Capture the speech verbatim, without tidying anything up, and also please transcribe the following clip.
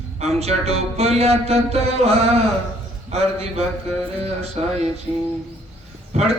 आमच्या टोपल्यात तवा अर्धी भाकर असायची. फड.